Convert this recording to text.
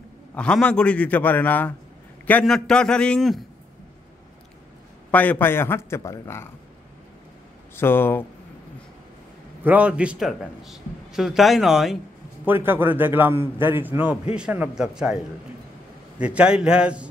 হামাগুড়ি দিতে পারে না, can not টটারিং, পায়ে পায়ে হাঁটতে পারে না। So gross disturbance. শুধু তাই নয়, পরীক্ষা করে দেখলাম there is no vision of the child. The child has